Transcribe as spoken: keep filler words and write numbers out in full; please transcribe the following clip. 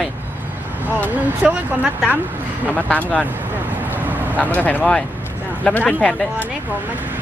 อ๋อนึ่งชุกก็มาตำ เอามาตำก่อน ตำแล้วก็ใส่น้ำอ้อย แล้วมันเป็นแผ่นได้ ตำอ่อนๆนี่ก็มา